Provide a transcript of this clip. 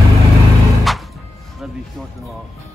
Rather be short than long.